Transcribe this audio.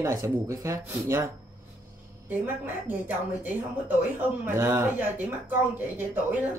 Này sẽ bù cái khác chị nhá. Chị mất mát về chồng thì chị không có tuổi hung mà bây giờ chị mất con chị tuổi lắm.